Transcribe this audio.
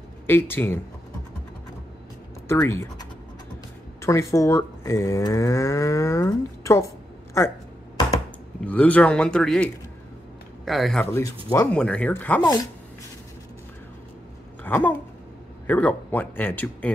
18, 3, 24, and 12. All right. Loser on 138. Gotta have at least one winner here. Come on. Come on. Here we go. 1 and 2 and